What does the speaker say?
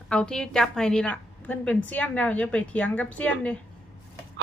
เอาที่จับให้นี่ละ เพิ่นเป็นเซียนแล้ว อย่าไปเถียงกับเซียนเด้